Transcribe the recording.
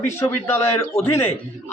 বিশ্ববিদ্যালয়ের অধীনে।